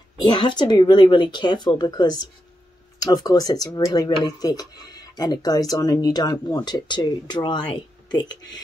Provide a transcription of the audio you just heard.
You have to be really, really careful because, of course, it's really, really thick and it goes on and you don't want it to dry thick.